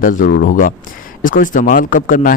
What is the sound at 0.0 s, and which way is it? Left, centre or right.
A man's voice, left.